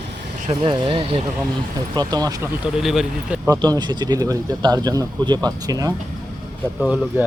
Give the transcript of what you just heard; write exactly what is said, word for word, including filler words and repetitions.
আসলে এরকম প্রথম আসলাম তো ডেলিভারি দিতে, প্রথম এসেছি ডেলিভারি দিতে, তার জন্য খুঁজে পাচ্ছি না। এটা তো হলো।